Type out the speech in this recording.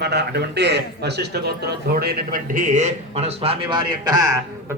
అటువంటి వశిష్ఠ గోత్రోద్భవుడైనటువంటి మన స్వామి వారి యొక్క.